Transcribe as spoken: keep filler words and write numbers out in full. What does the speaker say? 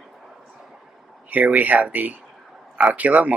Here we have the oculomotor.